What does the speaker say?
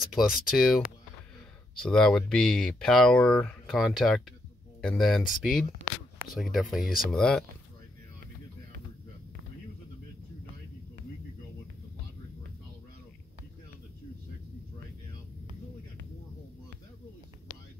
Plus 2. So that would be power, contact, and then speed. So I could definitely use some of that.